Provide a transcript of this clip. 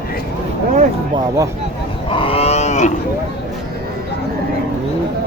বাবা।